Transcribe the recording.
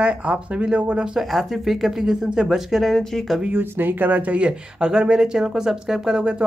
आप सभी लोगों को दोस्तों ऐसे फेक एप्लीकेशन से बच के रहना चाहिए, कभी यूज नहीं करना चाहिए। अगर मेरे चैनल को सब्सक्राइब करोगे तो।